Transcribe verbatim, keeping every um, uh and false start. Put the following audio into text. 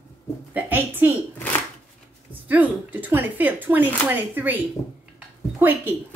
The eighteenth through the twenty-fifth, twenty twenty-three. Quickie.